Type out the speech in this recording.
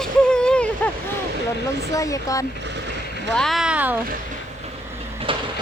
หล่นลงเสื้อเยก่อน ว้าว